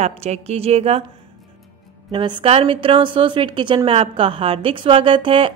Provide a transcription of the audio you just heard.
आप चेक कीजिएगा। नमस्कार मित्रों, so sweet kitchen में आपका हार्दिक स्वागत है।